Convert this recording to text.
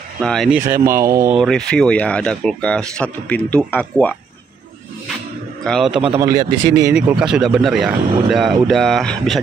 Nah, ini saya mau review ya, ada kulkas satu pintu Aqua. Kalau teman-teman lihat di sini, ini kulkas sudah benar ya, udah bisa.